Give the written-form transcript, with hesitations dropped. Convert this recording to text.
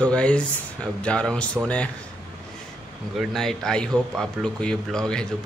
तो गाइज़ अब जा रहा हूँ सोने। Good night. I hope आप लोग को ये ब्लॉग है जो।